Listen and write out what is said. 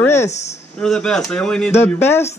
Is. They're the best. They only need the best.